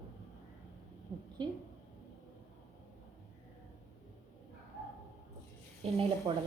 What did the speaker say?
Okay, எண்ணெயில் போடலாம்.